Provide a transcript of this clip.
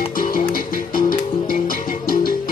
(no speech)